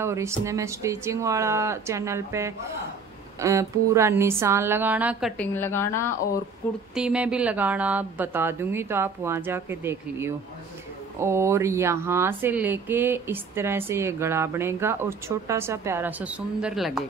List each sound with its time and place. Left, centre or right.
0.0 s speech: centre
5.4 s a woman's voice: centre
7.0 s speech: centre